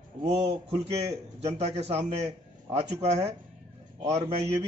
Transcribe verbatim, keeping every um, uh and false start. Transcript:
वो खुल के जनता के सामने आ चुका है। और मैं ये भी।